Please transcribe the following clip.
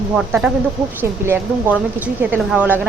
ভর্তাটা কিন্তু খুব সিম্পল, একদম গরমে কিছুই খেতে ভালো লাগে না।